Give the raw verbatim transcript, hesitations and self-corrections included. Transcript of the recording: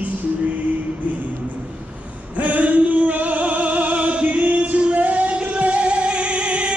Streaming and the rocket's red glare.